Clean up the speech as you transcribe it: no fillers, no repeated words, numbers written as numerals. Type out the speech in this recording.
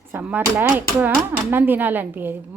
సమ్మర్లో ఎక్కువ అన్నం తినాలనిపించేది.